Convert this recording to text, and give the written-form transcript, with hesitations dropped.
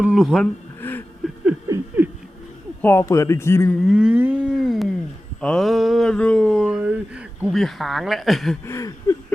ล้วนๆพอเปิดอีกทีหนึ่งอร่อยกูมีหางแล้ว